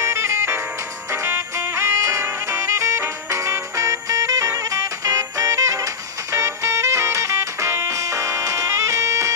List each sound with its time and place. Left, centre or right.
0.0 s music: right